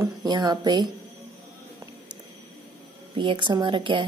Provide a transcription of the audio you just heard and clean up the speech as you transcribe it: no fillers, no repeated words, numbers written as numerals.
यहाँ पे px हमारा क्या है?